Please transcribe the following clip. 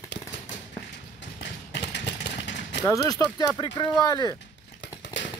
Скажи, чтоб тебя прикрывали.